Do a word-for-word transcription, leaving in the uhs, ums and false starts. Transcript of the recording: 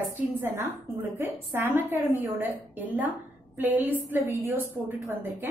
கொஸ்டின்ஸை நான் உங்களுக்கு சாம் அகாடமியோட எல்லா பிளேலிஸ்ட்ல வீடியோஸ் போட்டுட்டு வந்திருக்கேன்.